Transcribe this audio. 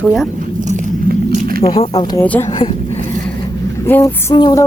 Oho, auto jedzie. Więc nie udało.